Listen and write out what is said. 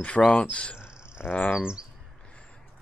France.